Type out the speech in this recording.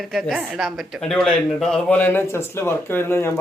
ഇടാൻ പറ്റും. അടിപൊളിയായിട്ടുണ്ട് കേട്ടോ. അതുപോലെ തന്നെ ചെസ്റ്റിൽ വർക്ക് വരുന്നത് ഞാൻ.